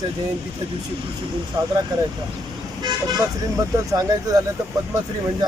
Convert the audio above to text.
जयंतीच्या दिवशी कृषी दिन साजरा करायचा. पद्मश्रींबद्दल सांगायचं झालं तर पद्मश्री म्हणजे.